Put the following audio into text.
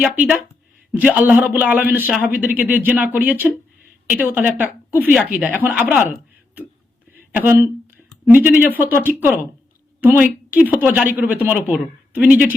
আকীদা যে আল্লাহ রাব্বুল আলামিন সাহাবীদেরকে দিয়ে জেনা করিয়েছেন, এটাও তাহলে একটা কুফরি আকীদা। এখন আবরার, এখন নিজে নিজে ফতোয়া ঠিক করো, তুমি কি ফতোয়া জারি করবে তোমার উপর, তুমি নিজে ঠিক।